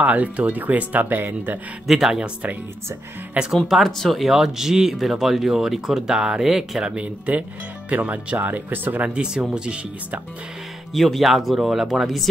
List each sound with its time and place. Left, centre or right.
0.0 s speech: right
1.9 s speech: centre
3.4 s speech: right
3.8 s speech: centre
4.2 s speech: centre
7.0 s speech: right
9.1 s speech: right
10.9 s speech: centre